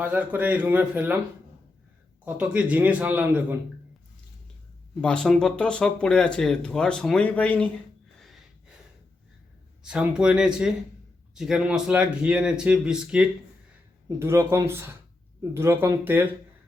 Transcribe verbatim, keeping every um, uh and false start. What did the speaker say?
বাজার করে এই রুমে ফেললাম। কত কি জিনিস আনলাম দেখুন। বাসনপত্র সব পড়ে আছে, ধোয়ার সময়ই পাইনি। শ্যাম্পু এনেছি, চিকেন মশলা, ঘি এনেছি, বিস্কিট, দুরকম দুরকম তেল।